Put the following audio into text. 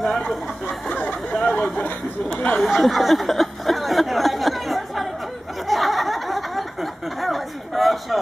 That was precious.